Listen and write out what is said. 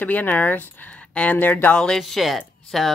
to be a nurse, and they're dull as shit. So.